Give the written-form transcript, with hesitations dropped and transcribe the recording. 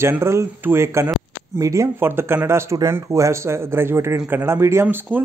General to a Kannada medium for the Kannada student who has graduated in Kannada medium school.